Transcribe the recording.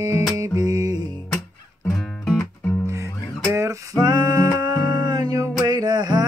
Maybe you better find your way to